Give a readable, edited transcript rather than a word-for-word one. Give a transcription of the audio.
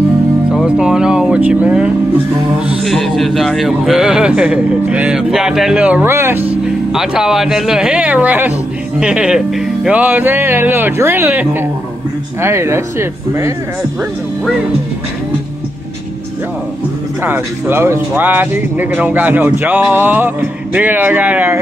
So what's going on with you, man? Shit, just out here, man. You got that little rush. I talk about that little head rush. You know what I'm saying? That little adrenaline. Hey, that shit, man, that adrenaline real, man. Yo, it's kind of slow. It's Friday. Nigga don't got no job. Nigga don't got.